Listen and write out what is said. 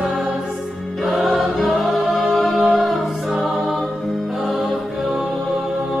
The love song of God.